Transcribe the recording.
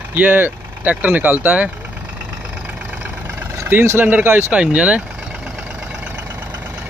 यह ट्रैक्टर निकालता है। 3 सिलेंडर का इसका इंजन है।